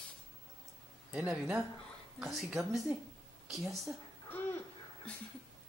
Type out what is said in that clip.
ای نوینا، قصی گپ می‌زنی؟ کی هسته؟